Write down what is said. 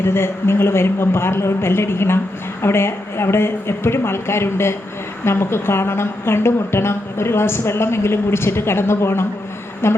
നിങ്ങൾ വരുമ്പം പാർലർ ബെല്ലടിക്കണം. അവിടെ എപ്പോഴും ആൾക്കാരുണ്ട്. നമുക്ക് കാണണം, കണ്ടുമുട്ടണം, ഒരു ഗ്ലാസ് വെള്ളമെങ്കിലും കുടിച്ചിട്ട് കടന്നു പോകണം. നമ്മൾ.